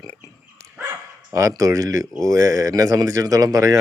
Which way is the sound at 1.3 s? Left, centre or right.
Right.